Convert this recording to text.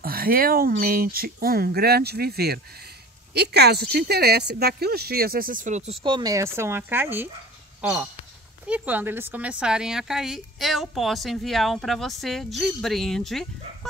Realmente um grande viveiro. E caso te interesse, daqui uns dias esses frutos começam a cair, ó. E quando eles começarem a cair, eu posso enviar um para você de brinde.